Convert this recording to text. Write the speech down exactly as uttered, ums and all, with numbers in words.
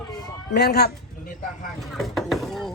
แมนครับ ดูนี่ตั้งข้างอย่างนี้ โอ้